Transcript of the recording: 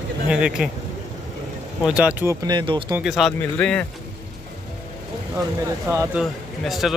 ये देखें, वो चाचू अपने दोस्तों के साथ मिल रहे हैं और मेरे साथ मिस्टर।